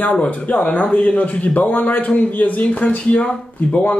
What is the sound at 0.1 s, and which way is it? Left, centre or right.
Speech, left.